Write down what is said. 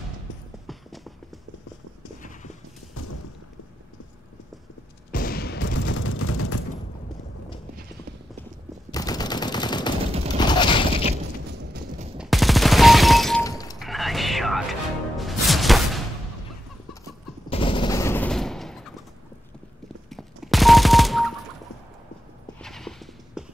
Nice shot.